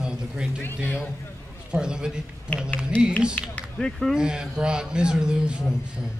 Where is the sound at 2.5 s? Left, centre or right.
Centre.